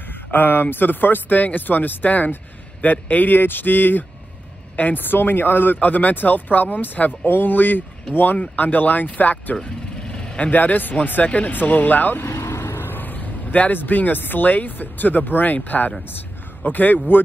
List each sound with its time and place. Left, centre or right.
0.3 s speech: left
5.8 s speech: left
9.6 s vehicle: left
10.4 s speech: left
11.2 s speech: left
11.5 s speech: left
12.3 s vehicle: left
13.7 s speech: left